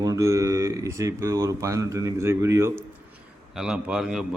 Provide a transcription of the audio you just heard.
கொண்டு இசைப்பு ஒரு 18 நிமிஷ வீடியோ எல்லாம் பாருங்கள்.